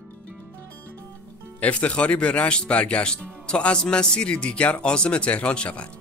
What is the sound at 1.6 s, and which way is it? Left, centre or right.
Speech, left.